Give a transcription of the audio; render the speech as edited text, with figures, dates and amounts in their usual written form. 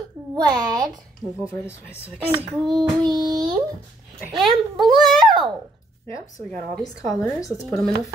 Red. Move over this way so they can And see. green. And blue. Yep, so we got all these colors. Let's put them in the